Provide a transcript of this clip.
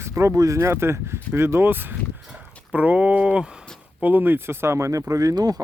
Спробую зняти відос про полуницю саме, не про війну.